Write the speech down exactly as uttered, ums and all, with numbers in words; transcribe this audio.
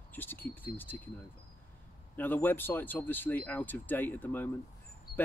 just to keep things ticking over. Now the website's obviously out of date at the moment.